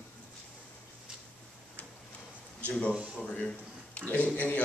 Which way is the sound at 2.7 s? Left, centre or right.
Left.